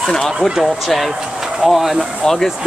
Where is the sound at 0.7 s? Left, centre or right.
Centre.